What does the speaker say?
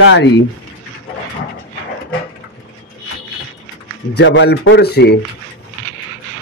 गाड़ी जबलपुर से।